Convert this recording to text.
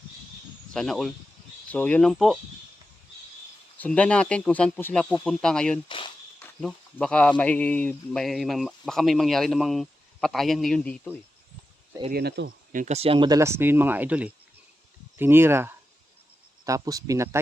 Sana all. So yun lang po. Sundan natin kung saan po sila pupunta ngayon. No? Baka may mangyari namang patayan ngayon dito eh. Sa area na to. Yan kasi ang madalas ngayon, mga idol eh. Tinira tapos pinatay.